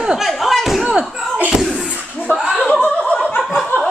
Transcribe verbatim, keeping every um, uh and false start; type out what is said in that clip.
Okay, okay. Wow.